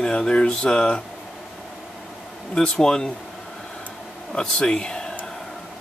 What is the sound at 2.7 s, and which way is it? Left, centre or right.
Speech, centre.